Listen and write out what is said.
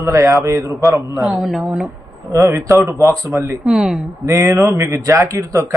255 రూపాయలు అమ్ముతున్నారు. అవునవును. వితౌట్ బాక్స్ మళ్ళీ. నేను మీకు జాకెట్ తో.